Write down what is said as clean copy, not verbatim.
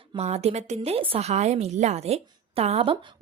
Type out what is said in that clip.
മാധ്യമത്തിന്റെ സഹായമില്ലാതെ താപം.